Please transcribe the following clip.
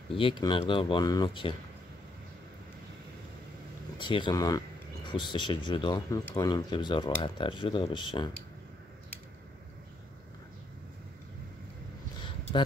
یک مقدار با نوک تیغمون پوستش جدا می‌کنیم که بذار راحت تر جدا بشه. بعد.